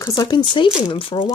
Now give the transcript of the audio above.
Because I've been saving them for a